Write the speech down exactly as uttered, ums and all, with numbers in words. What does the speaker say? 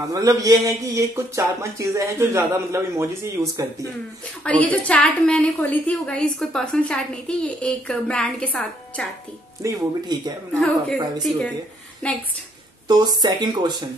मतलब ये है कि ये कुछ चार पांच चीजें हैं जो ज्यादा मतलब इमोजीज ही यूज करती है। और ये जो चैट मैंने खोली थी वो गाइस कोई पर्सनल चैट नहीं थी, ये एक ब्रांड के साथ चैट थी। नहीं वो भी ठीक है, प्राइवेसी होती है। नेक्स्ट, तो सेकंड क्वेश्चन।